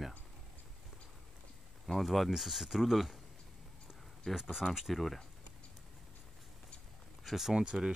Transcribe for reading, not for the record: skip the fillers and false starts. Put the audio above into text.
No, 2 dni so se trudili, jaz pa samo 4 ure. Še sonce.